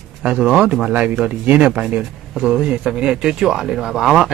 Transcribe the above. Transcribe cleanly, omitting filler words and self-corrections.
အဲဆိုတော့ဒီမှာလိုက်ပြီးတော့ဒီရင်းတဲ့ပိုင်းလေးအဲဆိုလို့ရှိရင်ဆံပင်လေးကြွကြွလေးတော့ဘာမှ။